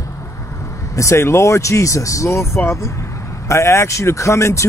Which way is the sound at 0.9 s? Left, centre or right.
Left.